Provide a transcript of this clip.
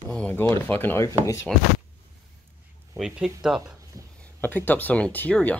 Oh my god, if I can open this one. I picked up some interior.